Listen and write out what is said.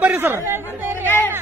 ಬರ್ರಿ ಸರ್.